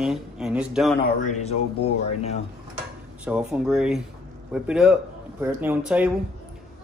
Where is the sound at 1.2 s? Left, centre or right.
Left.